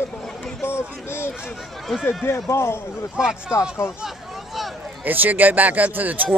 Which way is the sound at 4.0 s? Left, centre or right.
Centre.